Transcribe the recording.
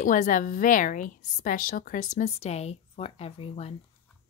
It was a very special Christmas day for everyone.